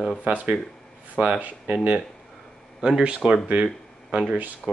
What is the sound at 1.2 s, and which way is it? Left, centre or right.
Speech, right.